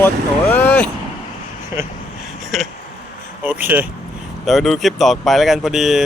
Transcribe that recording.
ดโอ้ย โอเค เดี๋ยวดูคลิปต่อไปแล้วกันพอดี